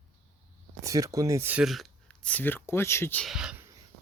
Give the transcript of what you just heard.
Цвіркуни цвіркочуть.